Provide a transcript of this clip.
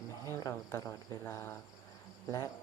ให้เราตลอดเวลา และ